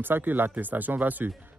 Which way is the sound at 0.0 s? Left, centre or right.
Right.